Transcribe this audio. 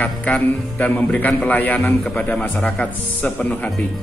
Dan memberikan pelayanan kepada masyarakat sepenuh hati.